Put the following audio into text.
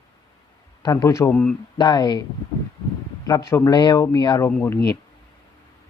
ท่านผู้ชมได้ รับชมแล้วมีอารมณ์หงุดหงิด